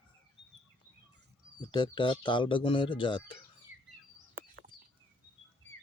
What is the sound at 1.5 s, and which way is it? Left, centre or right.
Speech, centre.